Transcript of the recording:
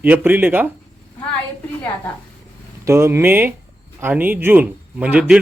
April आहे का? हा, एप्रिल आहे आता. तर मे आणि जून म्हणजे 1.5.